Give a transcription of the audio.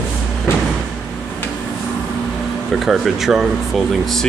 The carpet trunk, folding seat.